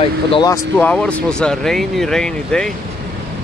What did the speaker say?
Like for the last 2 hours was a rainy, rainy day.